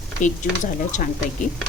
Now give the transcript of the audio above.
एकजीव झालं आहे छानपैकी.